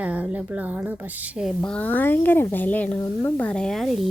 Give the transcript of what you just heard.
Available ആണ്. പക്ഷേ ഭയങ്കര വിലയാണ്, ഒന്നും പറയാനില്ല.